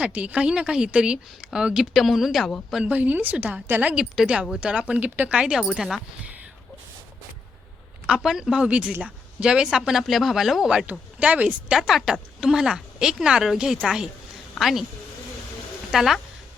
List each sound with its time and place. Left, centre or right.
0.0 s a woman's voice: right; by 2.5 s centre
2.8 s speech: right
3.9 s a woman's voice: centre
5.3 s a woman's voice: centre
8.0 s a woman's voice: centre
10.8 s speech: right
11.8 s a woman's voice: centre
15.9 s speech: centre